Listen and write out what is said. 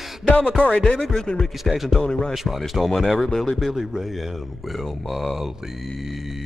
Del McCoury, David Grisman, Ricky Skaggs, and Tony Rice, Ronnie Stoneman, Everett Lilly, Billy Ray, and Wilma Lee.